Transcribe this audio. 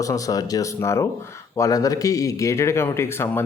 కోసం సర్చ్ చేస్తున్నారో వాళ్ళందరికీ ఈ గేటెడ్ కమ్యూనిటీకి సంబంధించి.